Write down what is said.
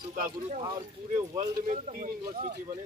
का गुरु था और पूरे वर्ल्ड में 3 यूनिवर्सिटी बने।